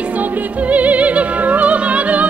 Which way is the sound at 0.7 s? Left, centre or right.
Right.